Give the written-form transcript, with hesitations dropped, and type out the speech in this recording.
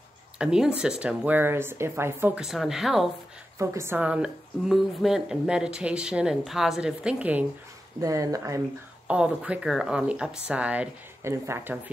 immune system. Whereas if I focus on health, focus on movement and meditation and positive thinking, then I'm all the quicker on the upside. And in fact, I'm